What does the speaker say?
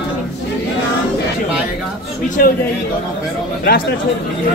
पाएगा। पीछे हो जाइए, दोनों पैरों में रास्ता छोड़ दीजिए।